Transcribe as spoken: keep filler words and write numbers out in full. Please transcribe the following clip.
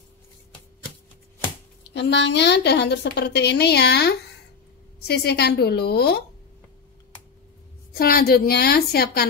Kentangnya udah hancur seperti ini ya. Sisihkan dulu. Selanjutnya siapkan